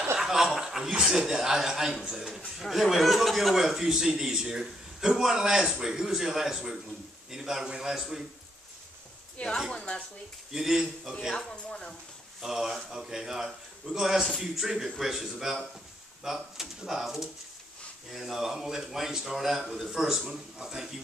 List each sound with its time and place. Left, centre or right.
0.2 s a man's voice: centre
9.8 s speech: left
10.5 s a man's voice: centre
11.3 s speech: centre
12.4 s a man's voice: centre